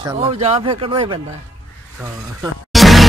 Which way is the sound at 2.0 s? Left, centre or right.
Centre.